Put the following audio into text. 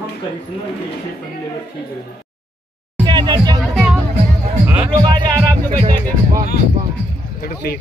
हम करिश्मा के ऐसे पहले ठीक रही। हम लोग आज आराम से बैठे।